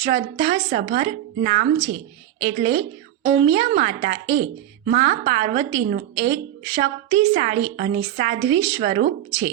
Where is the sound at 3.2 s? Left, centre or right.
Right.